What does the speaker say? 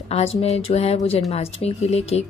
आज मैं जो है वो जन्माष्टमी के लिए केक।